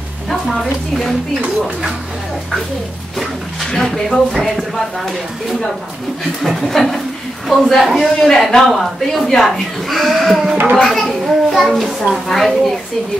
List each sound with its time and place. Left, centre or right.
0.3 s a woman's voice: centre
3.6 s speech: centre